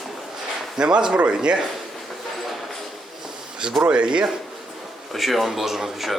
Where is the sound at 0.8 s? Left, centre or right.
Right.